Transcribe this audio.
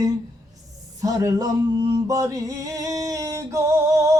ছাড়লাম বাড়ি গো।